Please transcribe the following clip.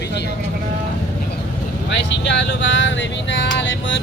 Mai singgah lu bang, Ribena, lemon.